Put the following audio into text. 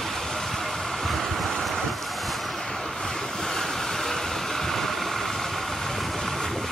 (no speech)